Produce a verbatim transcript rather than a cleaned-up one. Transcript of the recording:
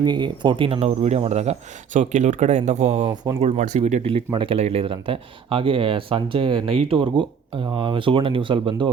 Fourteen ಅನ್ನೋರು video ಮಾಡಿದಾಗ, so ಕೆಲವ್ರ ಕಡೆಯಿಂದ ಫೋ ಫೋನ್ಗಳು ಮಾಡಿಸಿ ವೀಡಿಯೋ ಡಿಲೀಟ್ ಮಾಡೋಕ್ಕೆಲ್ಲ ಹೇಳಿದ್ರಂತೆ. ಹಾಗೆ ಸಂಜೆ ನೈಟ್ವರೆಗೂ ಸುವರ್ಣ ನ್ಯೂಸಲ್ಲಿ ಬಂದು.